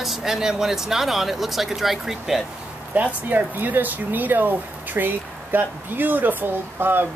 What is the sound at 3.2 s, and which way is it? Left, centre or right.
Speech, right.